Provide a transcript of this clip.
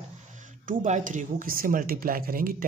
2/3 को किससे मल्टीप्लाई करेंगे?